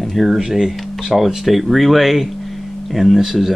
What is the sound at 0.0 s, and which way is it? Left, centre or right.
Speech, centre.